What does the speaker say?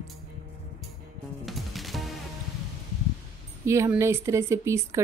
ये हमने इस तरह से पीस कर।